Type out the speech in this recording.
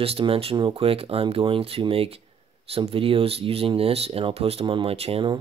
Just to mention real quick, I'm going to make some videos using this and I'll post them on my channel.